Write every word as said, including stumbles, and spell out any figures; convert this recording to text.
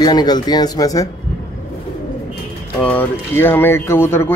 निकलती हैं इसमें से। और ये हमें एक कबूतर को।